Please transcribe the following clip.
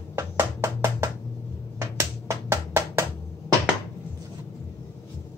(no speech)